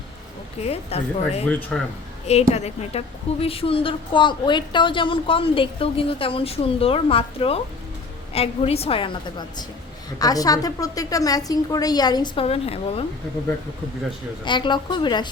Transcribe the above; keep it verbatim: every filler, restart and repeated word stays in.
ওকে, তারপরে এক ভরি ছয় আনা। এইটা দেখুন, এটা খুবই সুন্দর, কম ওয়েটটাও যেমন কম, দেখতেও কিন্তু তেমন সুন্দর। মাত্র এক ভরি ছয় আনাতে পাচ্ছি। আর সাথে প্রত্যেকটা ম্যাচিং করে ইয়ারিংস পাবেন। হ্যাঁ, বলুন। এটা পড়বে এক লক্ষ বিরাশি হাজার। এক লক্ষ বিরাশি।